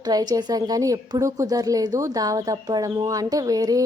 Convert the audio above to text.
Try చేశాం కానీ ఎప్పుడూ కుదరలేదు. దావ తప్పడము అంటే వేరే.